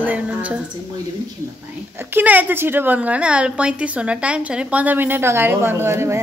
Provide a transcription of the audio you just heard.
हुनुहुन्छ। आज चाहिँ मैले पनि खेल्न पाएँ। किन यति छिटो बन्द गर्ने? अहिले 35 हुन टाइम छ नि, 15 मिनट अगाडि बन्द गर्ने भयो।